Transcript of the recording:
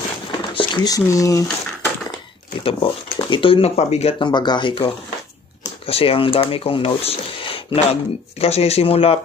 Excuse me. Ito po. Ito yung nagpabigat ng bagahe ko. Kasi ang dami kong notes. Kasi simula